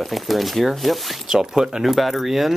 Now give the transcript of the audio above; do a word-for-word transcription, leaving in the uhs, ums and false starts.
I think they're in here. Yep. So I'll put a new battery in.